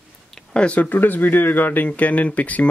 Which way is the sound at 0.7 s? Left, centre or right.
Left.